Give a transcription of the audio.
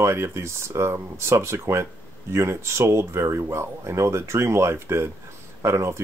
No idea if these subsequent units sold very well. I know that Dreamlife did. I don't know if